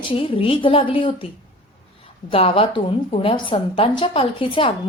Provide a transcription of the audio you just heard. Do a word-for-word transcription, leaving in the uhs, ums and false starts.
रीघ लागली होती. गावातून कुण्या संतांच्या पालखीचे आगमन.